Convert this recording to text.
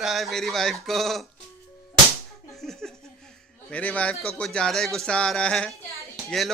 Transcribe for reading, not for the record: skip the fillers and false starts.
रहा है मेरी वाइफ को, मेरी वाइफ को कुछ ज़्यादा ही गुस्सा आ रहा है। ये लो।